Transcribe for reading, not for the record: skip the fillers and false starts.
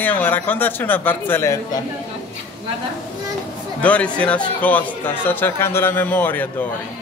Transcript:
Raccontaci una barzelletta. Dori si è nascosta, sta cercando la memoria, Dori.